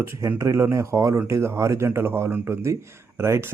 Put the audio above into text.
ఎంట్రీలోనే hall ఉంటుంది, horizontal hall ఉంటుంది. Right.